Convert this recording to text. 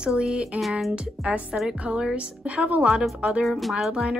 And Aesthetic Colors. I have a lot of other Mildliner